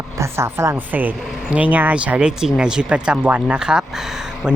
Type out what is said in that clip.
ภาษาฝรั่งเศสง่ายๆ ใช้ได้จริงในชีวิตประจำวันนะครับ วัน